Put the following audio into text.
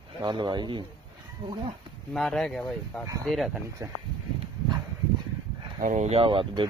चल भाई। हो गया। ना रह गया भाई, हाथ दे रहा था नीचे। और हो गया बात।